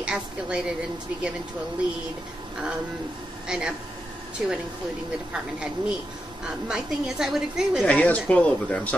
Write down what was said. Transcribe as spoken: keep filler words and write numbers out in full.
Escalated and to be given to a lead, um, and up to and including the department head, me. Um, my thing is, I would agree with that. Yeah, he has pull over there. I'm sorry.